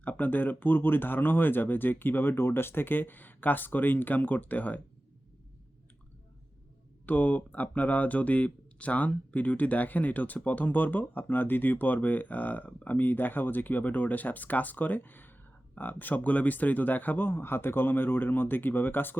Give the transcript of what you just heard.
আপনাদের পুরোপুরি ধারণা হয়ে যাবে যে কিভাবে ডোরড্যাশ থেকে কাজ করে ইনকাম করতে হয়। তো আপনারা যদি চান ভিডিওটি দেখেন, এটা হচ্ছে প্রথম পর্ব। আপনারা দ্বিতীয় পর্বে আমি দেখাবো যে কীভাবে ডোরড্যাশ অ্যাপস কাজ করে, সবগুলো বিস্তারিত দেখাবো, হাতে কলমে রোডের মধ্যে কিভাবে কাজ।